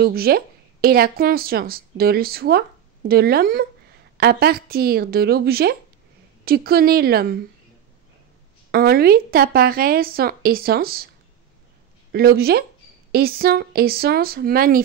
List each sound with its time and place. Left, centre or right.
0.0 s a woman's voice: right
8.7 s a woman's voice: right
12.1 s a woman's voice: right